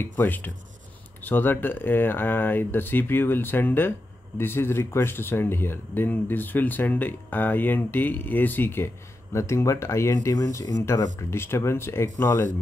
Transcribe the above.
Request, so that the CPU will send, this is request send here, then this will send INTACK, nothing but INT means interrupt, disturbance acknowledgement.